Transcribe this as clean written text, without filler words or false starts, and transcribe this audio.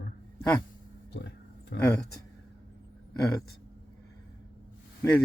Heh. Play. Falan. Evet. Evet. Ne?